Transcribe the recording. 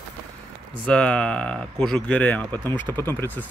за кожух ГРМ, потому что потом придется.